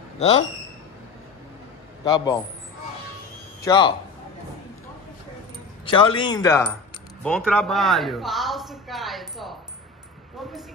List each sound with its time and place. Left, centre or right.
0.2 s speech: left
2.0 s speech: centre
3.6 s speech: centre
5.9 s speech: centre